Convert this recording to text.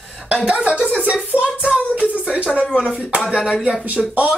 And guys, I just want to say 4,000 kisses to each and every one of you out there, and I really appreciate all.